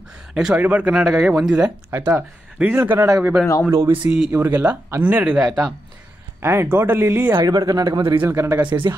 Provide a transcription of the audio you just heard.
Next Hyderabad ಕರ್ನಾಟಕಕ್ಕೆ ಒಂದಿದೆ, ಆಯಿತಾ. Regional Karnataka people normal OBC ಇವರಿಗೆಲ್ಲ 12 ಇದೆ, ಆಯಿತಾ. ಆ್ಯಂಡ್ ಟೋಟಲ್ ಇಲ್ಲಿ ಹೈದರಾಬಾದ್ ಕರ್ನಾಟಕ ಮತ್ತು ರೀಜನಲ್ ಕರ್ನಾಟಕ ಸೇರಿಸಿ.